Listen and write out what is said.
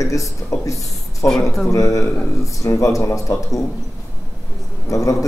Jak jest opis stworzeń, z którymi walczą na statku, naprawdę.